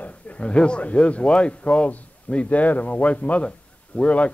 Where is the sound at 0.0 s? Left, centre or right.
Left.